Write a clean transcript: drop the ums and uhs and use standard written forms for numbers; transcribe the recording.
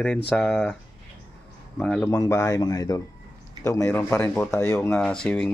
Rin sa mga lumang bahay, mga idol. Ito, mayroon pa rin po tayong sewing.